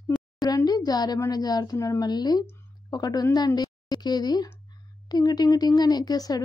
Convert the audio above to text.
చూడండి జారేబండ జారుతున్నాడు. మళ్ళీ ఒకటి ఉందండి ఎక్కేది, టింగ్ టింగ్ టింగ్ అని ఎక్కేస్తాడు.